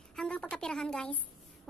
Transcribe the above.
Hanggang pagkapirahan, guys.